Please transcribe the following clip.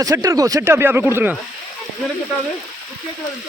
Set இருக்கும், set அப்படியே அப்படி கொடுத்துருங்க.